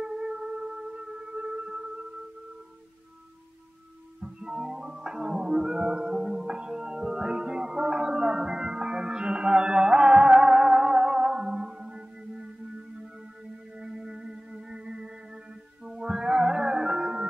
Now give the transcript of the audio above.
Kicking a stone across the beach, aching for lovers and she'll never reach the way I had to.